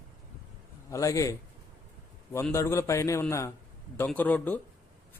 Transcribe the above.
అలాగే 100 అడుగుల పైనే ఉన్న డొంక రోడ్డు.